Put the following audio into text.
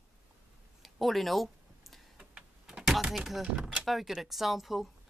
All in all, I think a very good example.